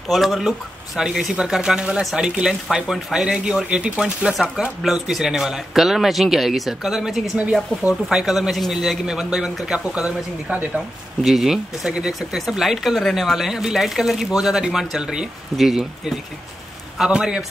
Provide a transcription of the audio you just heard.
All over look sari का इसी प्रकार का आने वाला है। साड़ी की लेंथ 5.5 रहेगी और 80 पॉइंट प्लस आपका ब्लाउज पीस रहने वाला है। कलर मैचिंग क्या आएगी sir? Colour matching इसमें भी आपको 4 to 5 colour matching मिल जाएगी। मैं 1 बाय 1 करके आपको कलर मैचिंग दिखा देता हूँ। जी जी। जैसा कि देख सकते हैं सब लाइट कलर रहने वाले हैं। अभी लाइट कलर की बहुत ज़्यादा डिमांड चल रही है। जी जी। ये देखिए, आप हमारी वेबसाइट।